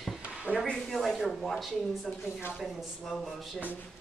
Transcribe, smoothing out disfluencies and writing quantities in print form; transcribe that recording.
Whenever you feel like you're watching something happen in slow motion,